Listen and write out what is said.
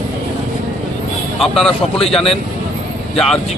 আপনারা সকলেই জানেন যে আরজি।